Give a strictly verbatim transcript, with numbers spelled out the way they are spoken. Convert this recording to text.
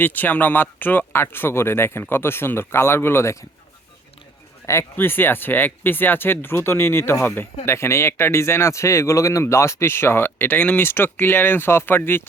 দিচ্ছি আমরা মাত্র আটশো করে। দেখেন কত সুন্দর কালারগুলো দেখেন, এক পিসই আছে, এক পিসই আছে, দ্রুত নিয়ে নিতে হবে। দেখেন এই একটা ডিজাইন আছে, এগুলো কিন্তু ব্লাউজ পিস সহ। এটা কিন্তু stock clearance offer দিচ্ছি।